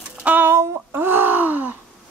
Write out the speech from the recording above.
Oh, ugh.